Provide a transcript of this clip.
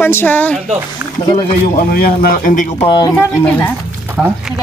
Man siya. Nakalagay yung ano niya na hindi ko pa Nagamit niya na? Ha?